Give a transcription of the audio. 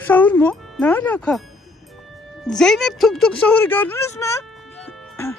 Sahur mu? Ne alaka? Zeynep, Tung Tung Sahur'u gördünüz mü?